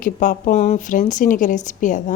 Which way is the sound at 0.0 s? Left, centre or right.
Left.